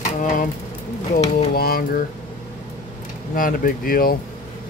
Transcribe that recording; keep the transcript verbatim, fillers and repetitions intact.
Um, we can go a little longer. Not a big deal.